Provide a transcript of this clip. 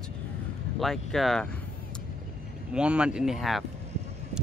Like 1 month and a half.